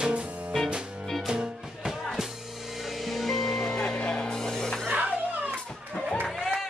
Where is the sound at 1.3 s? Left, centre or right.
Right.